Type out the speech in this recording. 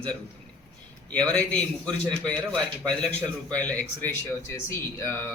జరుగుతుంది. ఎవరైతే ఈ ముగ్గురు చనిపోయారో వారికి 10 లక్షల రూపాయల ఎక్స్గ్రేషియా వచ్చేసి.